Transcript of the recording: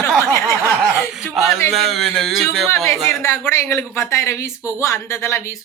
சும்மா அதுதான் பின்ன views ஏ சும்மா போகல. பேசியிருந்தா கூட எங்களுக்கு 10,000 வியூஸ் போகும். அந்த இதெல்லாம் வியூஸ்.